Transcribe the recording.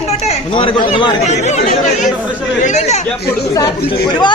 ഒന്ന് മാറിക്കോട്ടെ, ഒന്ന് മാറിക്കോട്ടെ. ഒരുപാട്.